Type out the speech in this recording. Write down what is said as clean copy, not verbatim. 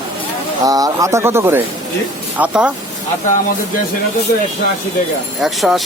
আর আতা কত করে? আতা? আটা আমাদের দেশের আটা তো 180 টাকা। 180।